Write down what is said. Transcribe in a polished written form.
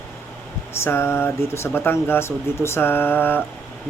Sa dito sa Batangas o dito sa.